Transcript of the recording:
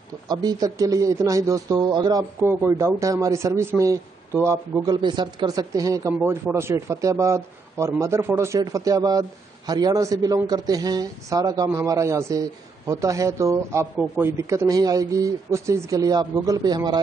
तो अभी तक के लिए इतना ही दोस्तों। अगर आपको कोई डाउट है हमारी सर्विस में तो आप गूगल पे सर्च कर सकते हैं कंबोज फोटोस्टेट फतेहाबाद और मदर फोटोस्टेट फतेहाबाद, हरियाणा से बिलोंग करते हैं। सारा काम हमारा यहाँ से होता है, तो आपको कोई दिक्कत नहीं आएगी। उस चीज़ के लिए आप गूगल पे हमारा।